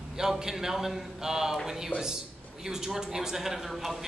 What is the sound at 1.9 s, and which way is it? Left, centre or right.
Speech, left.